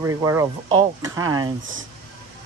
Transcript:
Everywhere of all kinds.